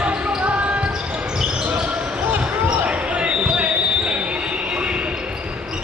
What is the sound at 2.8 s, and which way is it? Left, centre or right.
Basketball bounce, right.